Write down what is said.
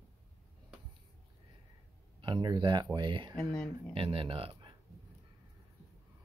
Under that way. And then in. And then up.